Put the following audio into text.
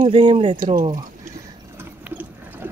Veng em le tiraw.